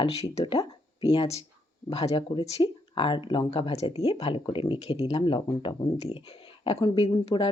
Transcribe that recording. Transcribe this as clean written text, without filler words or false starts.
আলু সিদ্ধটা পেঁয়াজ ভাজা করেছি আর লঙ্কা ভাজা দিয়ে ভালো করে মেখে নিলাম লবণ টবণ দিয়ে। এখন বেগুন পোড়া।